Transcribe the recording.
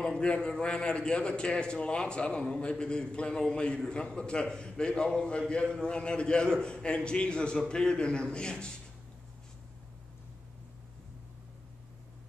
Them gathered around there together, casting lots. I don't know, maybe they playing old maid or something, but they all gathered around there together, and Jesus appeared in their midst.